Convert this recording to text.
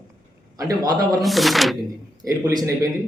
అంటే వాతావరణం పొల్యూషన్ అయిపోయింది, ఎయిర్ పొల్యూషన్ అయిపోయింది.